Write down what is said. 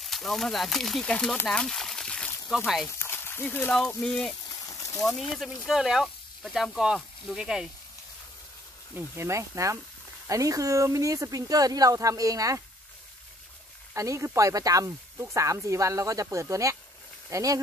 เรามาสาธิตวิธีการรดน้ำ กอไผ่ นี่คือเรามี หัวมินิสปริงเกอร์แล้ว ประจำกอดูใกล้ๆนี่เห็นไหมน้ำอันนี้คือมินิสปริงเกอร์ที่เราทำเองนะ อันนี้คือปล่อยประจำทุก 3-4 วันเราก็จะเปิดตัวเนี้ยแต่เนี้ย